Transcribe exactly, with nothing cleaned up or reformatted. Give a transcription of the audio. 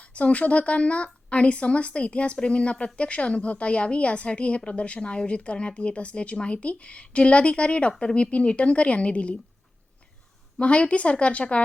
संशोधकांना आणि समस्त इतिहासप्रेमींना प्रत्यक्ष अनुभवता यावी यासाठी हे प्रदर्शन आयोजित करण्यात येत असल्याची माहिती जिल्हाधिकारी डॉक्टर विपिन इटनकर यांनी दिली. महायुती सरकारच्या काळात.